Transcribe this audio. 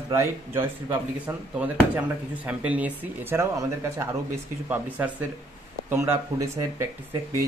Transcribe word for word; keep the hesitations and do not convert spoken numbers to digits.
Bright, Jayashree publication. তোমাদের কাছে আমরা কিছু স্যাম্পেল নিয়ে এসেছি। এছাড়াও আমাদের কাছে আরও বেশ কিছু পাবলিশার্সের তোমরা ফুড এসআইয়ের প্র্যাকটিস সেট পেয়ে।